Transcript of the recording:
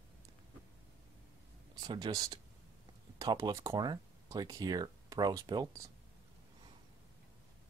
So just top left corner, click here, browse builds.